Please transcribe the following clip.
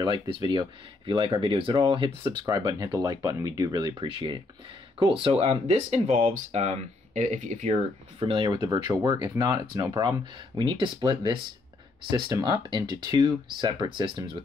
Like this video. If you like our videos at all, hit the subscribe button, hit the like button. We do really appreciate it. Cool. So this involves, if you're familiar with the virtual work, if not, it's no problem. We need to split this system up into two separate systems with